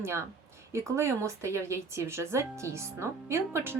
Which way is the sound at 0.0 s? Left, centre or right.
Right.